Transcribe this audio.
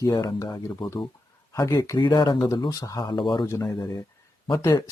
ರಂಗ ಆಗಿರ್ಬೋದು, ಹಾಗೆ ಕ್ರೀಡಾ ರಂಗದಲ್ಲೂ ಸಹ ಹಲವಾರು ಜನ ಇದ್ದಾರೆ. ಮತ್ತು.